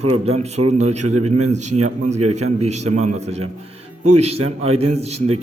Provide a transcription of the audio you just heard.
Problem, sorunları çözebilmeniz için yapmanız gereken bir işlemi anlatacağım. Bu işlem aileniz içindeki